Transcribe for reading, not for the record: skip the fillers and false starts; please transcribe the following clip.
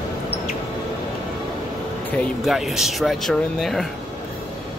Okay, you've got your stretcher in there.